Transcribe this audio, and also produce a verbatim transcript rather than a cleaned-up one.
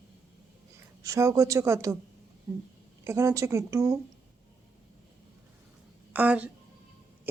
সহগ হচ্ছে কত? এখানে হচ্ছে কি টু। আর।